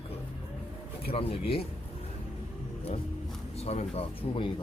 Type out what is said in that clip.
그 결합력이 사면 다 충분히.